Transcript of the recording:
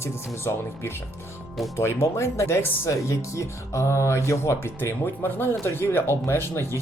Децентралізованих біржах. У той момент на DEX, які його підтримують, маржинальна торгівля обмежена їх.